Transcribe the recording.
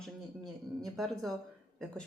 Że nie bardzo jakoś.